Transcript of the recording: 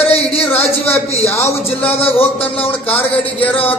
ಇಡೀ ರಾಜ್ಯವ್ಯಾಪಿ ಯಾವ ಜಿಲ್ಲಾದಾಗ ಹೋಗ್ತಾನಲ್ಲ ಅವನ ಕಾರ್ ಗಾಡಿ ಗೇರ.